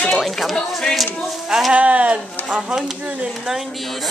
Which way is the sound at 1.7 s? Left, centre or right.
Right.